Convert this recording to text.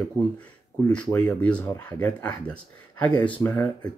يكون كل شوية بيظهر حاجات أحدث. حاجة اسمها.